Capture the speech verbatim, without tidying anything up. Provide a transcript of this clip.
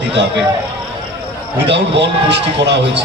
দিতে হবে। উইদাউট বল পুষ্টি করা হয়েছে।